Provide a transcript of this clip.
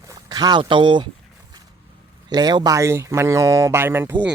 ข้าวโต แล้วใบมันงอใบมันพุ่ง